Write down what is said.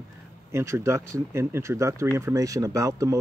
Introductory information about the